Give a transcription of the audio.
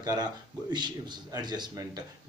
کران۔ گوٚو، یہِ چھِ أمۍ سٕنٛز ایڈجسٹمنٹ۔